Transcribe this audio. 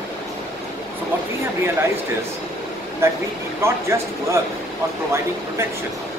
So what we have realized is that we need not just work on providing protection.